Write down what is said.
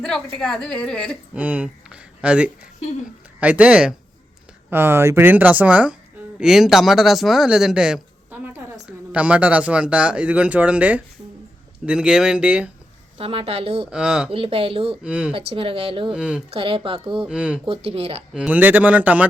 ఇద్దరు ఒకటి కాదు, వేరు వేరు. అది అయితే ఇప్పుడు ఏంటి రసమా? ఏం టమాటా రసమా లేదంటే టమాటా రసం అంట. ఇదిగోండి చూడండి, దీనికి ఏమేంటి? టమాటాలు, ఉల్లిపాయలు, పచ్చిమిరకాయలు, కరివేపాకు, కొత్తిమీర. ముందైతే మనం టమాటా.